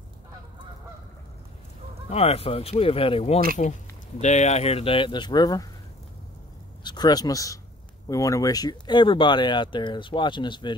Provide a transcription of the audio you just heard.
All right, folks, we have had a wonderful day out here today at this river. It's Christmas. We want to wish you, everybody out there that's watching this video,